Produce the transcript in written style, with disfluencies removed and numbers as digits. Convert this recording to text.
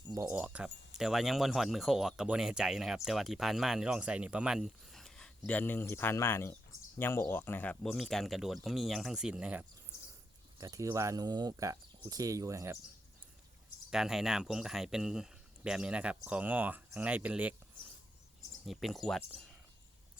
บ่ออกครับ แต่ว่ายังบ่ฮอดมือเขาออกก็บ่แน่ใจนะครับ แต่ว่าที่ผ่านมานี่ลองใส่นี่ประมาณ เดือนหนึ่งที่ผ่านมานี่ยังบ่ออกนะครับบ่มีการกระโดดบ่มีหยังทั้งสิ้นนะครับ ก็ถือว่าหนูก็โอเคอยู่นะครับ การให้น้ำผมก็ให้เป็นแบบนี้นะครับ ของงอข้างในเป็นเหล็ก นี่เป็นขวด